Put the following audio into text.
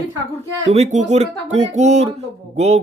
ঠাকুরকে তুমি কুকুর কুকুর গো।